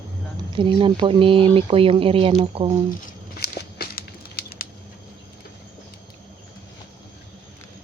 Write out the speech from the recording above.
Tiningnan po ni Miko yung area no kung.